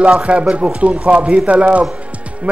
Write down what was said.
खैबर पख्तूनख्वा भी तलब।